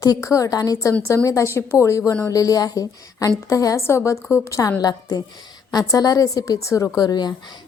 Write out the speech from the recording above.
तिखट आणि चमचमीत अशी पोळी बनवलेली आहे आणि ह्यासोबत खूप छान लागते. चला रेसिपी सुरू करूया.